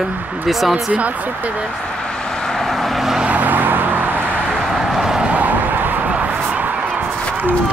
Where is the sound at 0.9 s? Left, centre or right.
Right.